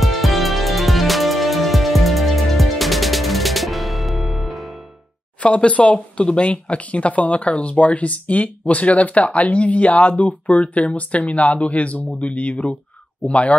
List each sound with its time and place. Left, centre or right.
0.0 s music: centre
5.4 s speech: left